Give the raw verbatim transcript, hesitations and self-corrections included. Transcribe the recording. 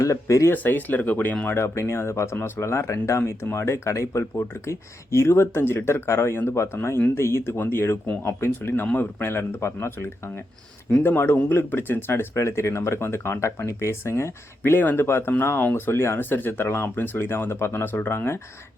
நல்ல பெரிய சைஸில் இருக்கக்கூடிய மாடு அப்படின்னு வந்து பார்த்தோம்னா சொல்லலாம். ரெண்டாம் ஈத்து மாடு, கடைப்பல் போட்டிருக்கு. இருபத்தஞ்சு லிட்டர் கறவை வந்து பார்த்தோம்னா இந்த ஈத்துக்கு வந்து எடுக்கும் அப்படின்னு சொல்லி நம்ம விற்பனையில இருந்து பார்த்தோம்னா சொல்லியிருக்காங்க. இந்த மாடு உங்களுக்கு பிடிச்சிருந்துச்சுன்னா டிஸ்பிளேல தெரிய நம்பருக்கு வந்து காண்டாக்ட் பண்ணி பேசுங்க. விலை வந்து பார்த்தோம்னா அவங்க சொல்லி அனுசரித்து தரலாம் அப்படின்னு சொல்லி தான் வந்து பார்த்தோம்னா சொல்கிறாங்க.